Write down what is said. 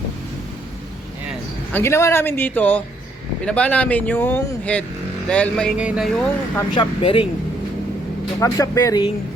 Ayan. Ang ginawa namin dito, pinaba namin yung head dahil maingay na yung camshaft bearing. Yung camshaft bearing,